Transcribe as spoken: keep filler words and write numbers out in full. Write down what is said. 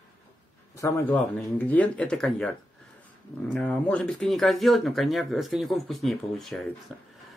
Самый главный ингредиент — это коньяк. Можно без коньяка сделать, но коньяк, с коньяком вкуснее получается.